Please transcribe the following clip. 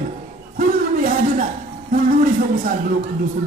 ሁሉን ያድናል፣ ሁሉን ይፈውሳል ብሎ ቅዱሱ።